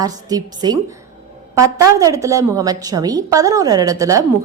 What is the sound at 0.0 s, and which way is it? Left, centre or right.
A woman's voice, centre.